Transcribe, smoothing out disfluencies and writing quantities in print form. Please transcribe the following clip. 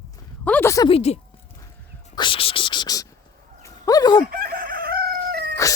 Ану до себе йди. Кш-кш-кш-кш. Ану бігом.